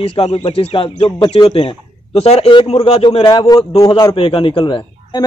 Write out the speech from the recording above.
20 का, कोई 25 का, जो बच्चे होते हैं। तो सर एक मुर्गा जो मेरा है वो 2000 रुपये का निकल रहा है।